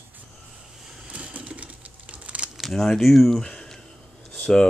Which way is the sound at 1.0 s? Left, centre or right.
Right.